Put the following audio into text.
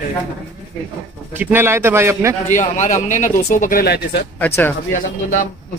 कितने लाए थे भाई अपने? जी, हमारे हमने ना 200 बकरे लाए थे सर। अच्छा। अभी अल्हम्दुलिल्लाह।